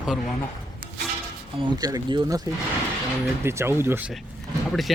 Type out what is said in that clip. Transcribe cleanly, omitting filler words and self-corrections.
ફરવાનો. આમાં હું ક્યારે ગયો નથી, હવે એક દી જવું જોશે આપણે.